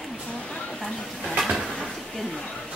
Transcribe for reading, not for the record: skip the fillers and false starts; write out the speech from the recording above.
그거 갖고 다니지 다 찍겠네.